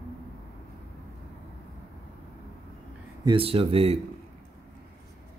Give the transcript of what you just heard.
Esse já veio.